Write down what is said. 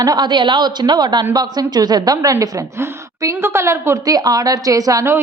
అది ఎలా వచ్చిందో వాటి అన్బాక్సింగ్ చూసేద్దాం రండి friends. Pink colour kurti order చేశాను.